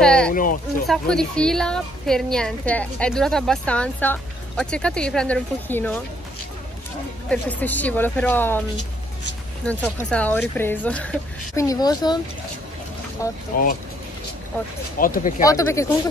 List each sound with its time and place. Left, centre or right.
0.0 s speech: centre
0.3 s speech: left
0.8 s a woman's voice: centre
7.2 s a woman's voice: centre
9.7 s a woman's voice: centre
13.2 s speech: centre
15.0 s speech: left
15.4 s speech: centre